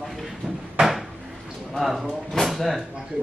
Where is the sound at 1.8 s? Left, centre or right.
Centre.